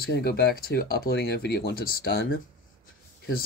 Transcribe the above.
Just gonna go back to uploading a video once it's done, because